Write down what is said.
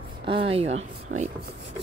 Ahí va, ahí.